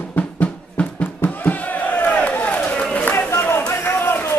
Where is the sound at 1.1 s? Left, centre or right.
Left.